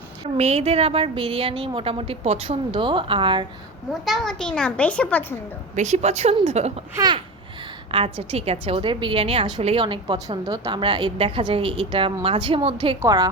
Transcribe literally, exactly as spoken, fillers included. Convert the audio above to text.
মেয়েদের আবার বিরিয়ানি মোটামুটি পছন্দ, আর মোটামুটি না, বেশি পছন্দ। বেশি পছন্দ? হ্যাঁ। আচ্ছা ঠিক আছে, ওদের বিরিয়ানি আসলেই অনেক পছন্দ। তো আমরা দেখা যায় এটা মাঝে মধ্যে করা।